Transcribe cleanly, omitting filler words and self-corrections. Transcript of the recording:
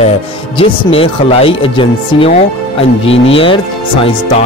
है, जिसमें खलाई एजेंसियों, इंजीनियर, साइंसदान।